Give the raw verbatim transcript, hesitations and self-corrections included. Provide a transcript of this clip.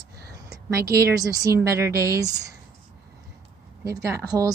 My gaiters have seen better days. They've got holes.